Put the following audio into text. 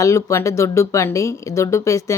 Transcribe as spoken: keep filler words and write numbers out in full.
కల్లుప్పు అంటే దొడ్డుప్పు అండి. దొడ్డుప్పు వేస్తే.